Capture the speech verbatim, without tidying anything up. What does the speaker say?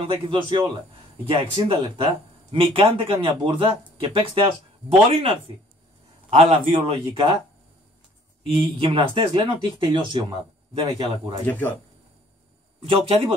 Τα έχει δώσει όλα. Για εξήντα λεπτά, μην κάνετε καμιά μπούρδα και παίξτε άσο. Μπορεί να έρθει. Αλλά βιολογικά οι γυμναστές λένε ότι έχει τελειώσει η ομάδα. Δεν έχει άλλα κουράγια. Για ποιον; Για οποιαδήποτε.